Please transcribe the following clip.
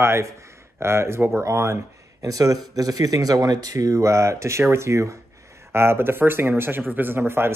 Is what we're on. And so there's a few things I wanted to share with you. But the first thing in Recession Proof Business number 5 is